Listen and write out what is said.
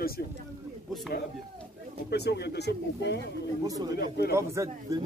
On peut orientation pourquoi? Pourquoi vous êtes venu?